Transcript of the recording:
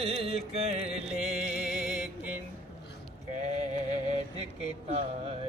कर लेकिन कैद के ताले।